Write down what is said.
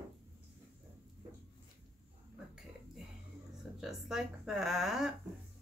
Okay, so just like that.